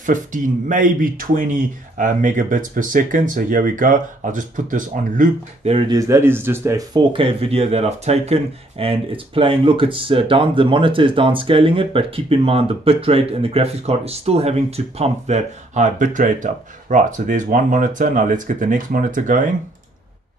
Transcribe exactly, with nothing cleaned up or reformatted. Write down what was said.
fifteen, maybe twenty uh, megabits per second. So here we go. I'll just put this on loop. There it is. That is just a four K video that I've taken, and it's playing. Look, it's uh, down. The monitor is downscaling it, but keep in mind the bitrate and the graphics card is still having to pump that high bitrate up. Right, so there's one monitor. Now let's get the next monitor going.